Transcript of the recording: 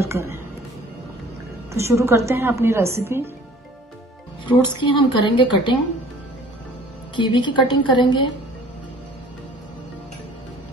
करें। तो शुरू करते हैं अपनी रेसिपी। फ्रूट्स की हम करेंगे कटिंग। कीवी की कटिंग करेंगे।